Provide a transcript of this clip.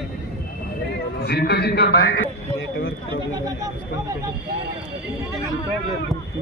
जिनका जिनका bag network problem है उसको हम कैसे।